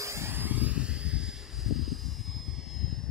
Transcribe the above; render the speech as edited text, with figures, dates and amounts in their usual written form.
(no speech)